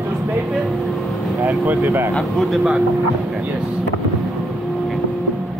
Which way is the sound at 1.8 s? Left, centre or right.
Right.